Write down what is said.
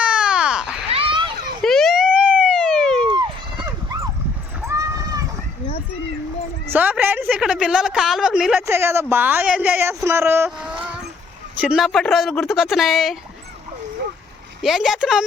So friends, ఇక్కడ పిల్లలు కాలువకు నీళ్ళు వచ్చాయి కదా, బాగా ఎంజాయ్ చేస్తున్నారు. చిన్నప్పటి రోజులు గుర్తుకొచ్చినాయి. ఏం చేస్తున్నావు?